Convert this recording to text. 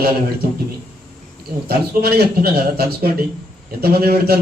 పెడుతుంటుంది. తలుసుకోమని చెప్తున్నా కదా, తలుసుకోండి. ఎంతమంది పెడతారు?